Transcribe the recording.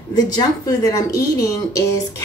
The junk food that I'm eating is